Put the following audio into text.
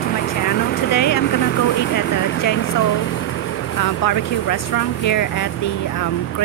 To my channel. Today I'm gonna go eat at the Jangsoo barbecue restaurant here at the